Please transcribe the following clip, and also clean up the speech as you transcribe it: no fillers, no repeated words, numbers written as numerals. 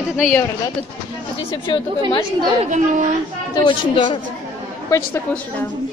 Это на евро, да? Тут здесь вообще вот такое маленькое. Дорого, но это очень дорого. Хочется кушать. Да.